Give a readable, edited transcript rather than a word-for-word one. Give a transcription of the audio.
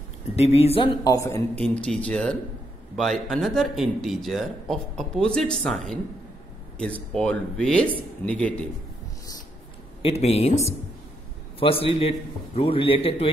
Division of an integer by another integer of opposite sign is always negative. It means first rule related to